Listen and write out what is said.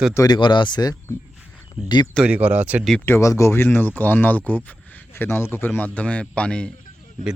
তৈরি করা আছে, ডিপ তৈরি করা আছে, ডিপ টিউবওয়েল, গভীর নলকূপ। সেই নলকূপের মাধ্যমে পানি।